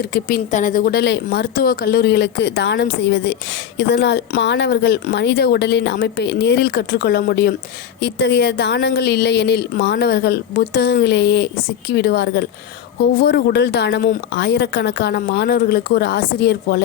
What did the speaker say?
பின் தனது உடலை மருத்துவக் கல்லூரிகளுக்கு தானம் செய்வது. இதனால் மாணவர்கள் மனித உடலின் அமைப்பை நேரில் கற்றுக்கொள்ள முடியும். இத்தகைய தானங்கள் இல்லையெனில் மாணவர்கள் புத்தகங்களிலேயே சிக்கிவிடுவார்கள். ஒவ்வொரு உடல் தானமும் ஆயிரக்கணக்கான மாணவர்களுக்கு ஒரு ஆசிரியர் போல.